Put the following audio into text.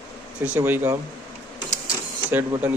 फिर से वही काम, सेट बटन।